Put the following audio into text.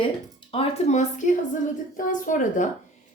Artı maske hazırladıktan sonra da